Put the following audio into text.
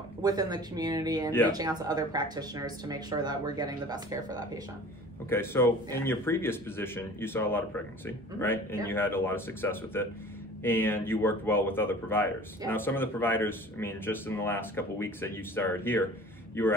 Within the community and reaching out to other practitioners to make sure that we're getting the best care for that patient. Okay, so in your previous position, you saw a lot of pregnancy, right? And you had a lot of success with it, and you worked well with other providers. Now, some of the providers, I mean, just in the last couple of weeks that you started here, you were